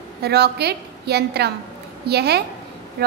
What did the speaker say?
Rocket यंत्रम। यह।